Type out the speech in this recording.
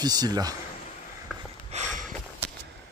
Difficile là.